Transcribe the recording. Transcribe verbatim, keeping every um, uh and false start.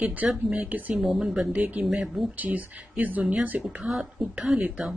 कि जब मैं किसी मोमिन बंदे की महबूब चीज इस दुनिया से उठा उठा लेता हूँ।